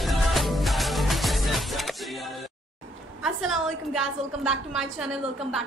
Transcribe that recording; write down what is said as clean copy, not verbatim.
Assalamu alaikum guys, welcome back to my channel, welcome back.